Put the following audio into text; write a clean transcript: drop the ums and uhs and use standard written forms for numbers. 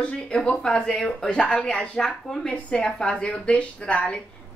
Hoje eu vou fazer, aliás, já comecei a fazer o destralhe.